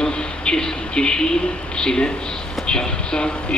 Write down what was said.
Český Těšín, Třinec, Čadca.